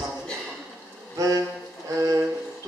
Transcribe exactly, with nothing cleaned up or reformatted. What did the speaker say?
Wy